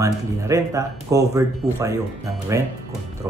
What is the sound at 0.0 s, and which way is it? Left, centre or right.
Speech, centre.